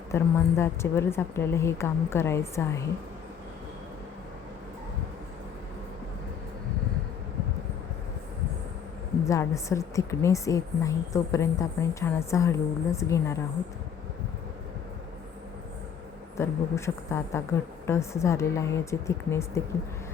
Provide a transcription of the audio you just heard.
तर मंद आचेवरच आपल्याला हे काम करायचं आहे. जाडसर थिकनेस येत नाही तोपर्यंत आपण छान असं हलवूनच घेणार आहोत. तर बघू शकता आता घट्ट असं झालेलं आहे, याची थिकनेस देखील.